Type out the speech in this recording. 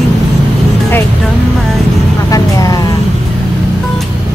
Hei, makan ya.